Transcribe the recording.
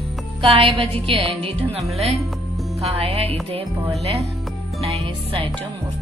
കായ ബജിക്ക് വേണ്ടിയിട്ട് നമ്മൾ കായ ഇതേപോലെ നൈസായിട്ട്.